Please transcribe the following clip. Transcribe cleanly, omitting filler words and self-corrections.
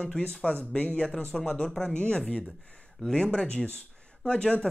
Quanto isso faz bem e é transformador para a minha vida. Lembra disso. Não adianta.